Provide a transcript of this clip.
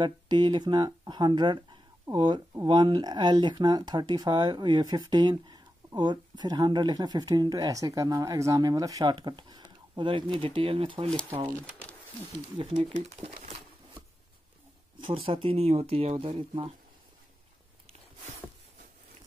T लिखना 100 और 1 L लिखना 35, ये 15 और फिर 100 लिखना 15 इंटू, ऐसे करना एग्जाम में, मतलब शॉर्टकट। उधर इतनी डिटेल में थोड़ी लिख पाओगे, लिखने की फुर्सत ही नहीं होती है उधर इतना।